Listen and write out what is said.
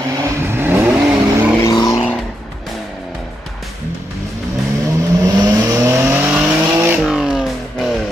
(no speech)